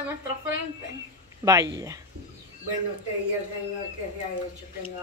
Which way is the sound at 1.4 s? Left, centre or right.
Centre.